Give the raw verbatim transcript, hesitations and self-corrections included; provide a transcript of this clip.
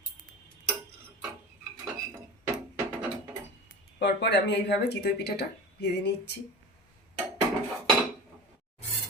পরপর আমি এইভাবে চিতই পিঠাটা ভেজে নিচ্ছি।